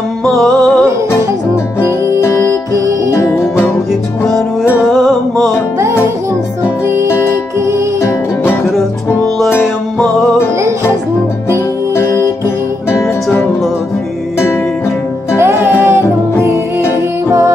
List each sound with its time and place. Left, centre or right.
0.2 s music: centre
2.1 s music: left
4.9 s music: centre
11.9 s music: left
15.3 s music: right